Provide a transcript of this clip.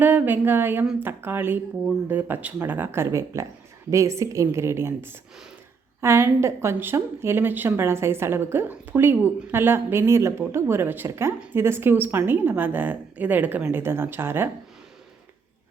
வெங்காயம், தக்காளி, பூண்டு, பச்சை மிளகா, கருவேப்பிலை பேசிக் இன்க்ரீடியன்ட்ஸ். அண்ட் கொஞ்சம் எலுமிச்சம்பழம் சைஸ் அளவுக்கு புளி நல்லா வெந்நீரில் போட்டு ஊற வச்சுருக்கேன். இதை ஸ்க்யூஸ் பண்ணி நம்ம இதை எடுக்க வேண்டியது தான் சாறை.